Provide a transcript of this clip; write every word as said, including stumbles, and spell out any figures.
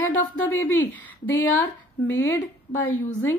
Head of the baby. They are made by using.